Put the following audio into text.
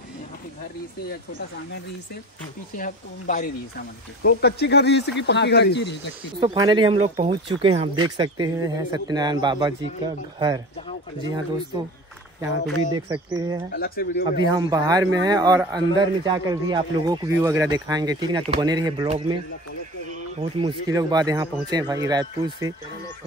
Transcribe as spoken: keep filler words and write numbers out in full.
यहाँ पे घर रही से या छोटा सा आंगन रही से, पीछे है बारी रही से हमन के। तो कच्ची घर रही से कि पक्की घर रही? कच्ची रही, कच्ची। तो फाइनली हम लोग पहुंच चुके हैं, आप देख सकते हैं है सत्यनारायण बाबा जी का घर। जी हाँ दोस्तों, यहाँ तो भी देख सकते हैं। अभी हम बाहर में हैं और अंदर में जाकर भी आप लोगों को व्यू वगैरह दिखाएंगे, ठीक ना। तो बने रहिए ब्लॉग में। बहुत मुश्किलों के बाद यहाँ पहुँचे हैं भाई रायपुर से।